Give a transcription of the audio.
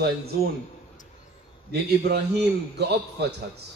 Seinen Sohn, den Ibrahim geopfert hat.